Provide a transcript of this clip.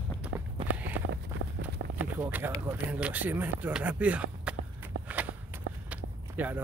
Y como que va corriendo los 100 metros rápido. Ya no.